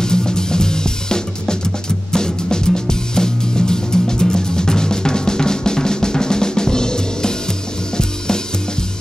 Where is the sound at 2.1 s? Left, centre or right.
Left.